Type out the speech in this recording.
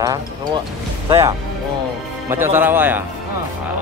Sarawak. Saya? Oh. Macam Sarawak ya?